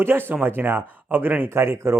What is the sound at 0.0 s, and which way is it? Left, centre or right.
Speech, right.